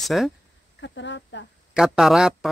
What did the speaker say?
Catarata. Catarata.